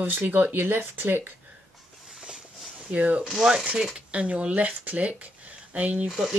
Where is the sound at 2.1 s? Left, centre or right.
Centre.